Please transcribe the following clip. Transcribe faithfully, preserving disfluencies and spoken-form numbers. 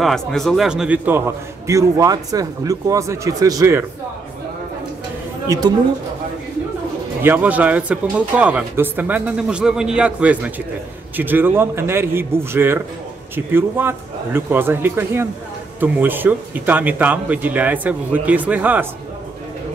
Газ, незалежно від того, піруват це глюкоза чи це жир. І тому я вважаю це помилковим. Достеменно неможливо ніяк визначити, чи джерелом енергії був жир, чи піруват, глюкоза, глікоген. Тому що і там, і там виділяється вуглекислий газ.